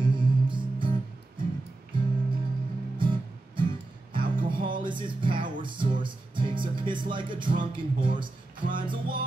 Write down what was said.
Alcohol is his power source, takes a piss like a drunken horse, climbs a wall.